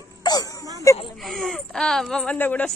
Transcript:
మా మంద కూడా.